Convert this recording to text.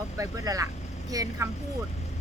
ไปเบิดแล้วล่ะ เทรนคำพูด